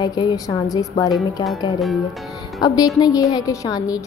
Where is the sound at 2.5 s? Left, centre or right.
Centre.